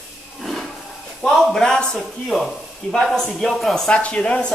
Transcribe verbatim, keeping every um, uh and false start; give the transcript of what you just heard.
Qual braço aqui, ó, que vai conseguir alcançar tirando essa